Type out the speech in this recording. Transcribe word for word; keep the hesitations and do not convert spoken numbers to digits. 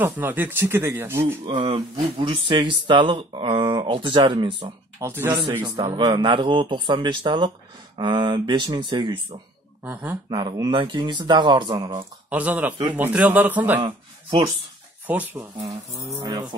Мына берки чекедеги ящик. Бул бул бир жүз сегиз талык, алты жарым миң сом. Алты жарым миң сегиз талык. Нарыгы токсон беш талык, беш миң сегиз жүз сом. Нарыгы. Ундан кийинкиси дагы арзаныраак. Арзаныраак. Бул материалдары кандай? Форс. Форспу?